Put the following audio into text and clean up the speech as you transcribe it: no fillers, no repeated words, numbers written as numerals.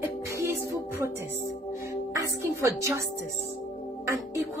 A peaceful protest asking for justice and equal.